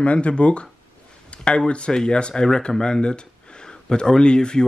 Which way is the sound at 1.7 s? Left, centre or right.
Left.